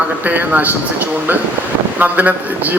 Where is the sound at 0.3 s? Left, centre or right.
Right.